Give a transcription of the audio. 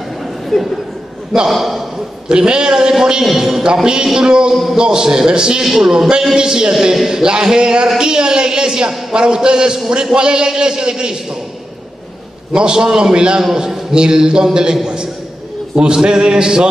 No. Primera de Corintios, capítulo 12, versículo 27. La jerarquía en la iglesia, para usted descubrir cuál es la iglesia de Cristo. No son los milagros ni el don de lenguas. Ustedes son